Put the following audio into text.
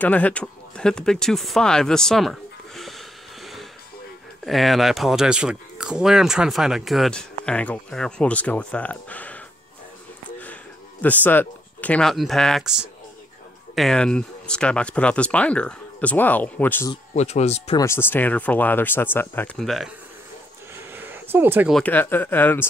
Gonna hit the big 2-5 this summer. And I apologize for the glare. I'm trying to find a good angle there. We'll just go with that. This set came out in packs, and Skybox put out this binder as well, which was pretty much the standard for a lot of their sets that back in the day. So we'll take a look at it and